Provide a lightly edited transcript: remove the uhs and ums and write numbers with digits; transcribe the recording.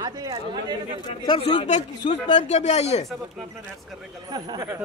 Sir shoes पहन के भी आइए। सब अपना अपना रिहर्स कर रहे हैं।